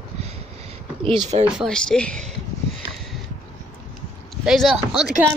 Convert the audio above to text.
He's very feisty. Phaser, hold the camera.